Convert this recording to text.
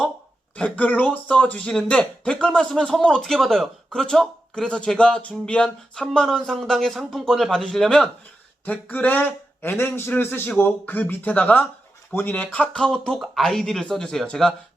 댓글로 써주시는데 댓글만 쓰면 선물 어떻게 받아요? 그렇죠? 그래서 제가 준비한 3만원 상당의 상품권을 받으시려면 댓글에 N행시를 쓰시고 그 밑에다가 본인의 카카오톡 아이디를 써주세요. 제가